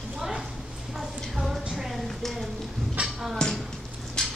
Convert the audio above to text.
What has the color trend been?